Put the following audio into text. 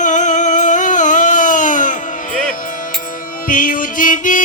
પિયુજી.